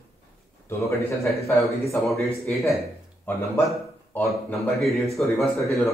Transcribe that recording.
दोनों condition satisfy होगी कि sum of digits 8 है और नंबर के डिजिट्स को रिवर्स करके जो।